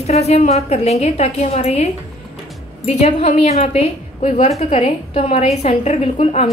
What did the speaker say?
इस तरह से हम मार्क कर लेंगे ताकि हमारा ये भी जब हम यहाँ पे कोई वर्क करें तो हमारा ये सेंटर बिल्कुल आमने।